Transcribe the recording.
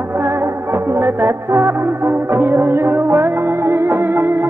នៅតែស្លាប់គ្មានលឺអ្វី។